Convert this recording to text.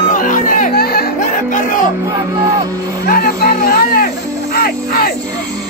¡Dale! ¡Dale, perro! ¡Dale, perro, dale! ¡Ay, ay!